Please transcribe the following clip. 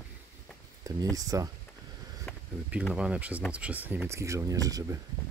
Te miejsca były pilnowane przez noc przez niemieckich żołnierzy, żeby